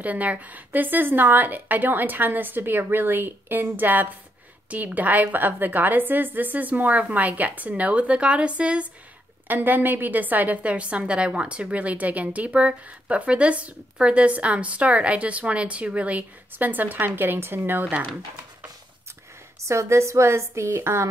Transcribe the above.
In there. This is not, I don't intend this to be a really in-depth deep dive of the goddesses. This is more of my get to know the goddesses and then maybe decide if there's some that I want to really dig in deeper. But for this start, I just wanted to really spend some time getting to know them. So this was the